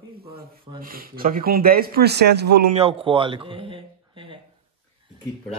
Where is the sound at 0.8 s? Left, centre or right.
Right.